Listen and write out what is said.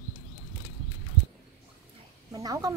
Mình nấu có.